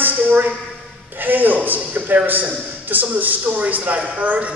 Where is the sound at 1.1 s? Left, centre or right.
Right.